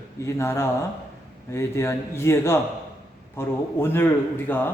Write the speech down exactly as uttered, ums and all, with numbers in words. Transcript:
이 나라에 대한 이해가 바로 오늘 우리가.